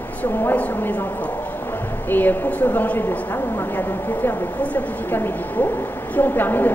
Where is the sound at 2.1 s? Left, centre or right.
Left.